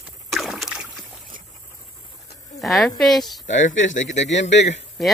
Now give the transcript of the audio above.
Third fish. Third fish. They're getting bigger.